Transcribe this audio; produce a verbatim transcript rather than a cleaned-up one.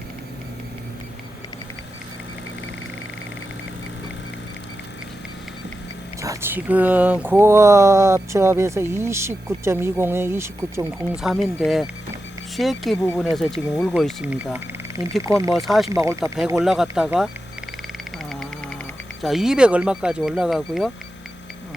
자, 지금 고압 저압에서 이십구 점 이공에 이십구 점 공삼인데 수액기 부분에서 지금 울고 있습니다. 인피콘 뭐 사십 막 올다 백 올라갔다가, 아, 자, 이백 얼마까지 올라가고요.